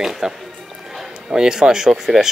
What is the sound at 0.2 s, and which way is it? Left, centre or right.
A woman's voice, centre.